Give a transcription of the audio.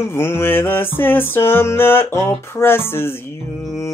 With a system that oppresses you.